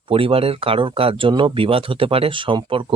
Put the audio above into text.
পরিবারের কারোর কার জন্য বিবাদ হতে পারে, সম্পর্ক।